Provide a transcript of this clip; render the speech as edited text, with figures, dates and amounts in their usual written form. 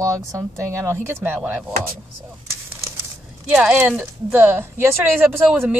Vlog something. I don't know. He gets mad when I vlog, so. Yeah, and the yesterday's episode was a